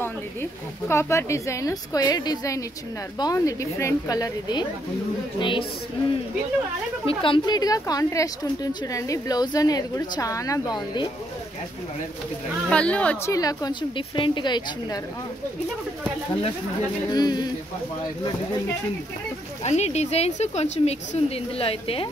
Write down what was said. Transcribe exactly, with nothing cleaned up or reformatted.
బాగుంది ఇది. Copper design, square design ఇచ్చున్నారు. బాగుంది, డిఫరెంట్ కలర్ ఇది, నైస్. మీకు కంప్లీట్ గా కాంట్రాస్ట్ ఉంటుంది చూడండి. బ్లౌజ్ అనేది కూడా చాలా బాగుంది. పళ్ళు వచ్చి ఇలా కొంచెం డిఫరెంట్ గా ఇచ్చున్నారు. ఆ. మ్మ్. అన్ని డిజైన్స్ కొంచెం మిక్స్ ఉంది ఇందులో అయితే.